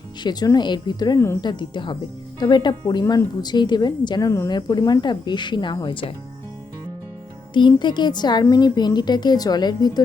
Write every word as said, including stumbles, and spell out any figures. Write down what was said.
সেজন্য এর ভিতরে নুনটা দিতে হবে। তবে এটা পরিমাণ বুঝেই দেবেন, যেন নুনের পরিমাণটা বেশি না হয়ে যায়। তিন থেকে চার মিনিট ভেন্ডিটাকে জলের ভিতর।